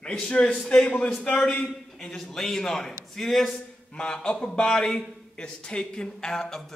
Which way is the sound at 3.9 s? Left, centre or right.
Centre.